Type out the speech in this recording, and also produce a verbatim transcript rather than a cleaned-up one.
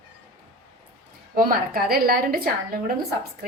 അപ്പോൾ മറക്കാതെ എല്ലാവരും എന്റെ ചാനലും കൂടെ ഒന്ന് സബ്സ്ക്രൈബ്.